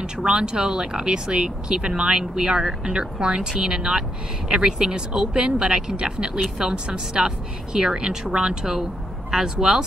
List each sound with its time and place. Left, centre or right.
0.0 s a woman's voice: right